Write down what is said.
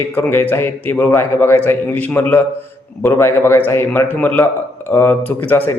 Check करून घ्यायचं आहे, ते बरोबर आहे का बघायचं आहे. इंग्लिशमधलं बरोबर आहे का बघायचं आहे. मराठीमधलं चुकीचं असेल.